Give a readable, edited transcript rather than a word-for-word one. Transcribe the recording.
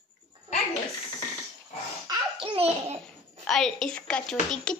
और इसका चोटी।